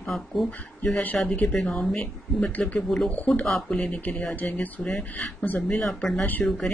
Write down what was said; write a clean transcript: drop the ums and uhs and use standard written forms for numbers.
आपको जो है शादी के पैगाम में, मतलब कि वो लोग खुद आपको लेने के लिए आ जाएंगे। सूरह मुज़म्मिल आप पढ़ना शुरू करें।